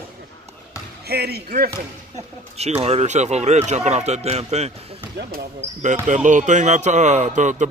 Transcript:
Hetty Griffin. She gonna hurt herself over there jumping off that damn thing. What's she jumping off of? That little thing, the.